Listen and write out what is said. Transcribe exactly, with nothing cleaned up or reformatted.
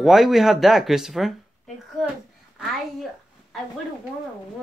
Why we have that, Christopher? Because I I wouldn't want to.